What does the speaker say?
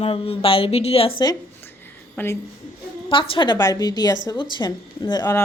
আমার বাইরের বিডি আছে, মানে 5-6টা বাইরের বিডি আছে, বুঝছেন? ওরা।